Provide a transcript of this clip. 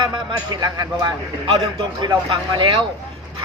มาเทศน์หลังฮ้าน เพราะว่าเอาตรงๆ คือเราฟังมาแล้ว ผ